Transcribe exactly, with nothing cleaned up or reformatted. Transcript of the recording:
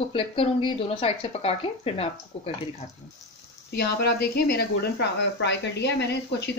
तो फ्लिप करूँगी दोनों साइड से पका के, फिर मैं आपको कुक करके दिखाती हूँ। तो यहाँ पर आप देखिए मेरा गोल्डन फ्राई कर लिया है मैंने इसको अच्छी।